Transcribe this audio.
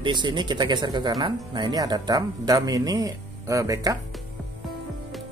Di sini kita geser ke kanan. Nah, ini ada dump. Dump ini backup.